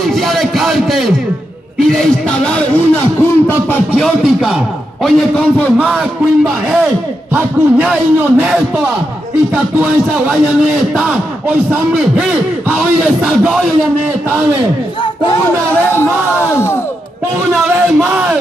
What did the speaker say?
De Cartes y de instalar una junta patriótica. Oye, conformar kuimba'e ha kuña iñhonestoa ikatu hag̃ua ñane retã oisãmbyhy ha oĩ desarrollo ñane retãme. Una vez más, una vez más.